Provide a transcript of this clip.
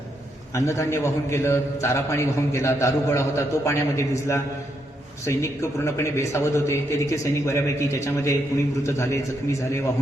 अन्नधान्य वाहून गेलं, चारा पाणी वाहून गेला, दारुगोळा होता तो पाण्यामध्ये भिजला. सैनिक पूर्णपणे बेसावध होते, ते देखील सैनिक बऱ्यापैकी त्याच्यामध्ये कुणी मृत झाले, जखमी झाले, वाहून.